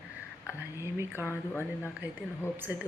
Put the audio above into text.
అలా ఏమీ కాదు అని నాకైతే హోప్స్ అయితే.